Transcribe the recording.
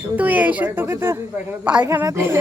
তুই এইসব, তোকে তো পায়খানাতে।